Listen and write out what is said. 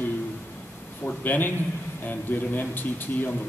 To Fort Benning and did an MTT on the